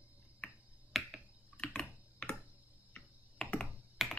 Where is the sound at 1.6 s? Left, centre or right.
Centre.